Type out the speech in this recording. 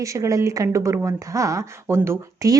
ದೇಶಗಳಲ್ಲಿ ಕಂಡುಬರುವಂತಹ ಒಂದು.